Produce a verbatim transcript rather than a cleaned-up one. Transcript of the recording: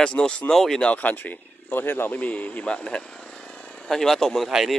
There's no snow in our country. เพราะประเทศเราไม่มีหิมะนะฮะ ถ้าหิมะตกเมืองไทยนี่